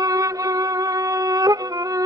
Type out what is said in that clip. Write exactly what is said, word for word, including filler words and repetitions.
(no speech)